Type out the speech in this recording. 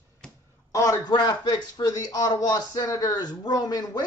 Autographics for the Ottawa Senators, Roman Wick.